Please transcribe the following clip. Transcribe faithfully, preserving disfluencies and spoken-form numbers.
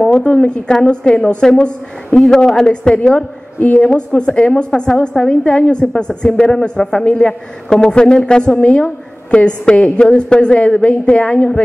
Otros mexicanos que nos hemos ido al exterior y hemos, hemos pasado hasta veinte años sin, sin ver a nuestra familia, como fue en el caso mío, que este, yo después de veinte años.